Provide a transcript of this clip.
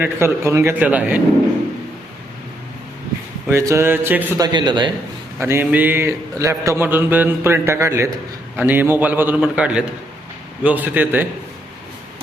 Connect करून घेतलेलं आहे व याचं चेकसुद्धा केलेलं आहे आणि मी लॅपटॉपमधून पण प्रिंटा काढलेत आणि मोबाईलमधून पण काढलेत. व्यवस्थित येते.